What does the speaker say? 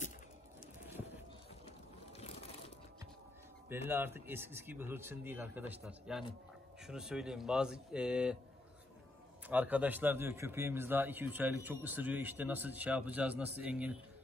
Bella artık eskisi gibi hırçın değil arkadaşlar. Yani şunu söyleyeyim, bazı arkadaşlar diyor köpeğimiz daha 2-3 aylık çok ısırıyor, işte nasıl şey yapacağız, nasıl engel.